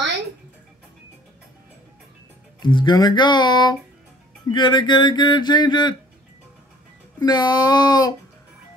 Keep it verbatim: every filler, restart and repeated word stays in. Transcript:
One. He's gonna go. Get it, get it, get it, change it. No.